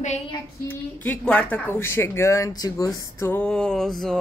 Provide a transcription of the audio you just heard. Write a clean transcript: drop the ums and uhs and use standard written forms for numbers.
Bem aqui. Que quarto aconchegante, gostoso.